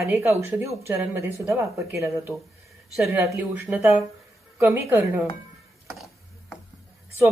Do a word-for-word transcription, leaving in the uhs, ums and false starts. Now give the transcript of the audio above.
अनेक औषधी उपचारांमध्ये सुद्धा वापर केला जातो. शरीरातली उष्णता कमी करणं.